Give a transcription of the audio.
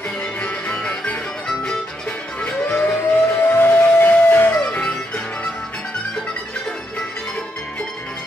(no speech)